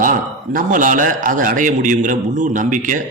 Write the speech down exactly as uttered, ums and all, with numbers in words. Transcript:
நம்மளால அதை அடைய முடியுங்கிற முழு நம்பிக்கை.